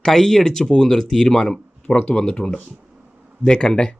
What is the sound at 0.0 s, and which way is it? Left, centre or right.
Speech, centre.